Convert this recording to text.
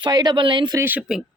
599 free shipping.